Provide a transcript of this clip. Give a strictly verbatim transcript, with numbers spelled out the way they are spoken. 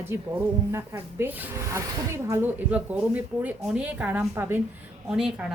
বড় ওড়না থাকবে আর খুবই ভালো। এগুলো গরমে পরে অনেক আরাম পাবেন, অনেক আরাম।